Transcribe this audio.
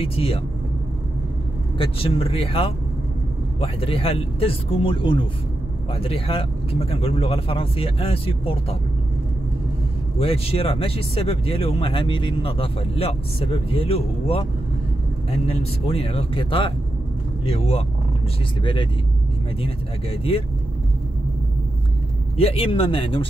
كارثية، كتشم الريحة، واحد الريحة تزكم الانوف، واحد الريحة كما كنقولوا باللغة الفرنسية insupportable. وهذا الشيء راه ماشي السبب ديالو هما عاملين النظافة، لا، السبب ديالو هو ان المسؤولين على القطاع اللي هو المجلس البلدي لمدينة اكادير يا اما ما عندهمش.